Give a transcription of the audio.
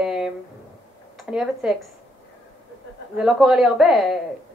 אני אוהבת סקס. זה לא קורה לי הרבה.